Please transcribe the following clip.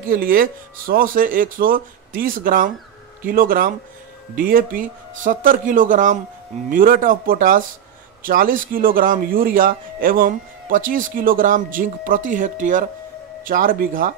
के लिए 100 से 130 kilogram DAP, 70 kilogram muriate of potash, 40 kilogram urea एवं 25 किलोग्राम जिंक प्रति हेक्टेयर 4 बीघा।